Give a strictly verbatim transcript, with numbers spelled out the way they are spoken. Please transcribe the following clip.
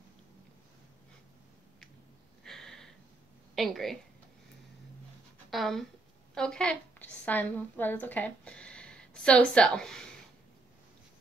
Angry. Um, okay. Just sign the letters okay. So, so.